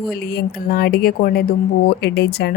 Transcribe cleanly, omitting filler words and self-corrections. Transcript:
ತೂವೊಲಿ ಎಂಕಲ್ನ ಅಡಿಗೆ ಕೋಣೆ ದುಂಬು ಎಡ್ಡೆ ಇಜ್ಜಾಂಡ್.